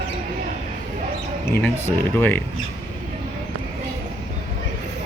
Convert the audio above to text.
มีหนังสือด้วย